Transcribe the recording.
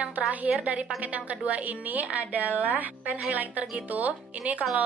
Yang terakhir dari paket yang kedua ini adalah pen highlighter gitu. Ini kalau